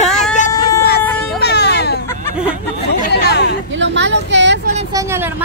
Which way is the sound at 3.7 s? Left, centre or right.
Right.